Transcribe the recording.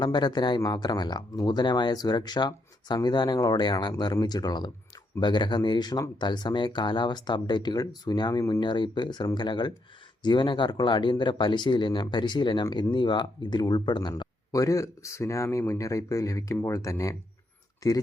ആഡംബരത്തിനായി മാത്രമല്ല, നൂതനമായ സുരക്ഷാ സംവിധാനങ്ങളോടെയാണ് നിർമ്മിച്ചിട്ടുള്ളത്. ഉപഗ്രഹ നിരീക്ഷണം, തത്സമയ കാലാവസ്ഥ അപ്ഡേറ്റുകൾ, സുനാമി മുന്നറിയിപ്പ് ശൃംഖലകൾ, ജീവനക്കാർക്കുള്ള അടിയന്തര പരിശീലനം എന്നിവ ഇതിൽ ഉൾപ്പെടുന്നുണ്ട്. ഒരു സുനാമി മുന്നറിയിപ്പ് ലഭിക്കുമ്പോൾ തന്നെ.